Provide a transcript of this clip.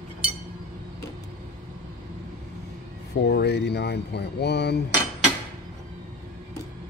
489.1.